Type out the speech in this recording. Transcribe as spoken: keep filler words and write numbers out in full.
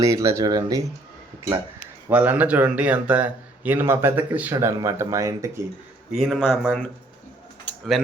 ఇట్లా చూడండి, ఇట్లా వాళ్ళన్న చూడండి ఎంత. ఈయన మా పెద్ద కృష్ణుడు అనమాట మా ఇంటికి. ఈయన మా మన.